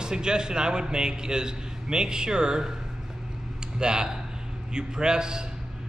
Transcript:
Suggestion I would make is make sure that you press